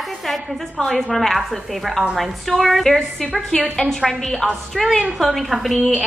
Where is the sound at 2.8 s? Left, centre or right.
Centre.